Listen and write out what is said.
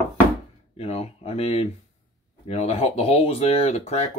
You know, I mean, you know, the hole was there, the crack